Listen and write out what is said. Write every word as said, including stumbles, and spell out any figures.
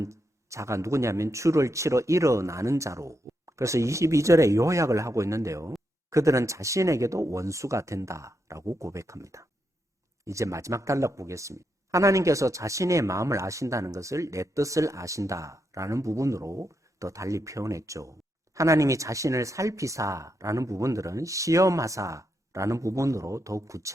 자가 누구냐면 주를 치러 일어나는 자로. 그래서 이십이 절에 요약을 하고 있는데요. 그들은 자신에게도 원수가 된다라고 고백합니다. 이제 마지막 단락 보겠습니다. 하나님께서 자신의 마음을 아신다는 것을 내 뜻을 아신다라는 부분으로 더 달리 표현했죠. 하나님이 자신을 살피사라는 부분들은 시험하사라는 부분으로 더욱 구체.